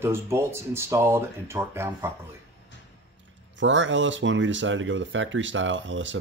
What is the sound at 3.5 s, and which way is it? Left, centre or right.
Speech, right.